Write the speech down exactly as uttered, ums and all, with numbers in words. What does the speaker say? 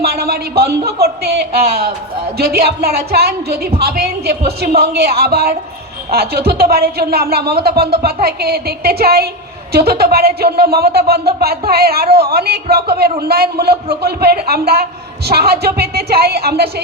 মারামারি বন্ধ করতে আহ, যদি আপনারা চান, যদি ভাবেন যে পশ্চিমবঙ্গে আবার আহ, চতুর্থবারের জন্য আমরা মমতা বন্দ্যোপাধ্যায়কে দেখতে চাই, চতুর্থবারের জন্য মমতা বন্দ্যোপাধ্যায়ের আরও অনেক রকমের উন্নয়নমূলক প্রকল্পের আমরা সাহায্য পেতে চাই, আমরা সেই।